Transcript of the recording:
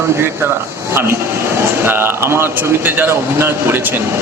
Director আমি। আমার ছবিতে যারা অভিনয় করেছেন।